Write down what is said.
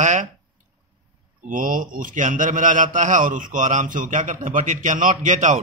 है वो उसके अंदर में रह जाता है और उसको आराम से वो क्या करते हैं, but it can not get out.